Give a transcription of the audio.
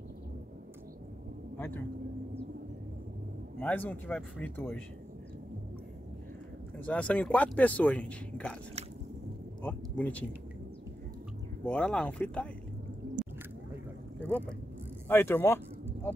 Vai, turma. Mais um que vai pro frito hoje. Nós somos em 4 pessoas, gente, em casa. Ó, bonitinho. Bora lá, vamos fritar ele. Pegou, pai? Aí, turma, ó.